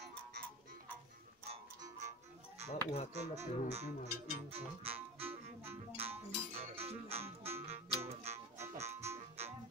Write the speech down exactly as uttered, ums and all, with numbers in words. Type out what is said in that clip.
Ba uha ke la.